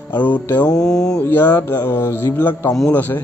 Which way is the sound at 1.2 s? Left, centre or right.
Left.